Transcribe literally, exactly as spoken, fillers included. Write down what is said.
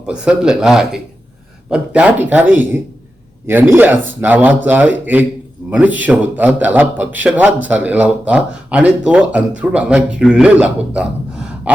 पसरलेला आहे. पण त्या ठिकाणी एनियास नावाचा एक मनुष्य होता, त्याला पक्षघात झालेला होता आणि तो अंथरुणाला खिळलेला होता.